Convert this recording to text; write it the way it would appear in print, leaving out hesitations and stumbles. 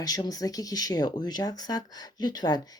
Karşımızdaki kişiye uyacaksak lütfen.